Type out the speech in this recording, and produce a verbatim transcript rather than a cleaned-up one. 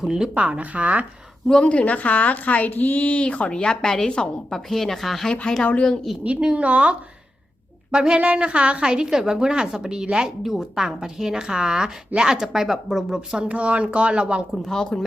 คุณหรือเปล่านะคะ รวมถึงนะคะใครที่ขออนุญาตแปลได้ สอง ประเภทนะคะ ให้ไพ่เล่าเรื่องอีกนิดนึงเนาะ ประเภทแรกนะคะ ใครที่เกิดวันพฤหัสบดีและอยู่ต่างประเทศนะคะ และอาจจะไปแบบหลบๆซ่อนๆก็ระวังคุณพ่อคุณแม่